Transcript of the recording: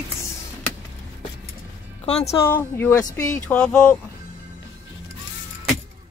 Console, USB, 12 volt.